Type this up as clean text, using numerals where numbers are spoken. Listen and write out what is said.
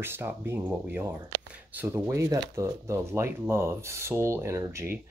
Stop being what we are. So the way that the light love, soul energy,